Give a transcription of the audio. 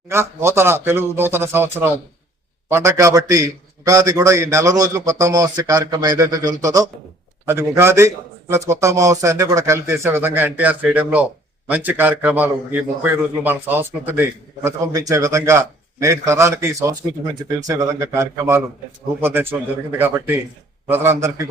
తెలుగు నూతన సంవత్సరం పండగ కాబట్టి ఉగాది కూడా ఈ నెల రోజులు కొత్త అమావాస్య కార్యక్రమం ఏదైతే జరుగుతుందో అది ఉగాది ప్లస్ కొత్త అమావాస్య అన్ని కూడా కలిపి చేసే విధంగా ఎన్టీఆర్ స్టేడియంలో మంచి కార్యక్రమాలు ఈ 30 రోజులు మన సంస్కృతిని ప్రతిబింబించే విధంగా, నేటి తరానికి ఈ సంస్కృతి గురించి తెలిసే విధంగా కార్యక్రమాలు రూపొందించడం జరిగింది. కాబట్టి ప్రజలందరికీ.